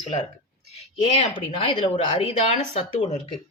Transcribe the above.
இருக்கு. ஏன் அப்படின்னா இதுல ஒரு அரிதான சத்து ஒன்று இருக்கு.